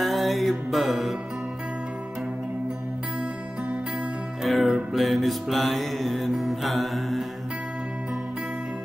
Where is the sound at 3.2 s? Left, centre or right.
Centre.